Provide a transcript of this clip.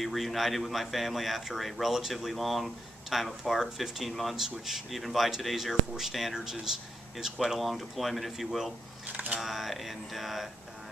Reunited with my family after a relatively long time apart, 15 months, which even by today's Air Force standards is quite a long deployment, if you will. And